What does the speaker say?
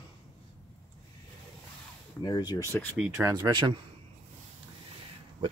And there's your 6-speed transmission with